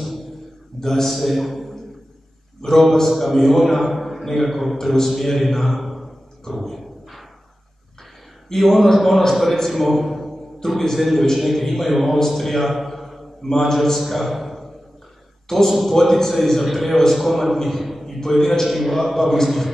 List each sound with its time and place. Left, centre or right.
0.0 s a sound: centre
0.7 s a man's voice: centre
1.1 s a man's voice: centre
3.1 s a man's voice: centre
6.4 s a sound: centre
8.5 s a man's voice: centre
12.3 s a sound: centre
13.4 s a man's voice: centre
13.9 s a man's voice: centre